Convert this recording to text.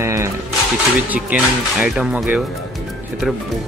କିଛି ବି chicken item ମଗେଇବ, ସେଥିରେ।